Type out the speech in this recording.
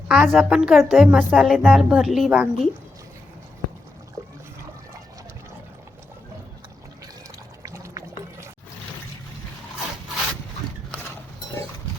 आज आपण करतोय मसालेदार भरली वांगी.